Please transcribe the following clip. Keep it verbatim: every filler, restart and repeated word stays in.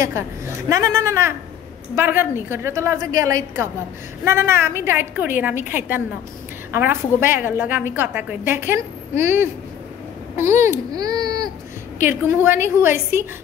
না না না না না, বার্গার নি করে তো লাগে গেলাইত কাবাব। না না না, আমি ডায়েট করি না, আমি খাইতাম না। আমার আফুগো ব্যাগের লগে আমি কথা কই, দেখেন উম উম কিরকম হুয়ানি হুয়াইছি।